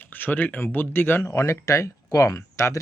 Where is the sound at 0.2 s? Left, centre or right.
Left.